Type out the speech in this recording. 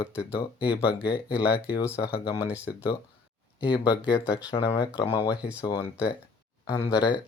ಈ ಬಗ್ಗೆ ಇಲಾಖೆಯೂ ಸಹ ಗಮನಿಸಿದ್ದು, ಈ ಬಗ್ಗೆ ತಕ್ಷಣವೇ ಕ್ರಮವಹಿಸುವಂತೆ. ಅಂದರೆ.